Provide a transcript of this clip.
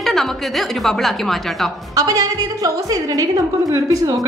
എന്നിട്ട് നമുക്കിത് ഒരു ബബിളാക്കി മാറ്റാം കേട്ടോ. അപ്പൊ ഞാനിത് ക്ലോസ് ചെയ്തിട്ടുണ്ടെങ്കിൽ നമുക്കൊന്ന് വീർപ്പിച്ച് നോക്കാം.